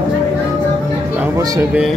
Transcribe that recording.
Então você vem